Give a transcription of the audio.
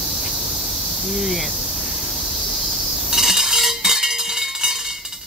10円。